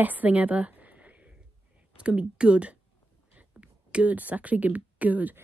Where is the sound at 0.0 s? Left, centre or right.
Right.